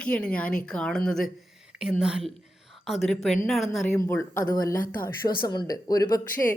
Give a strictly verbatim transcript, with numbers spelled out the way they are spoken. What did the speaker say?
ഞാൻ ഈ കാണുന്നത്. എന്നാൽ അതൊരു പെണ്ണാണെന്നറിയുമ്പോൾ അത് വല്ലാത്ത ആശ്വാസമുണ്ട്. ഒരു പക്ഷേ.